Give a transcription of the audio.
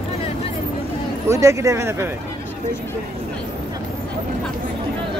Ku dégg defe na pexe.